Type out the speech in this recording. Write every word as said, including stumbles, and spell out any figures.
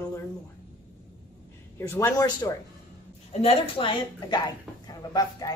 To learn more. Here's one more story. Another client, a guy, kind of a buff guy.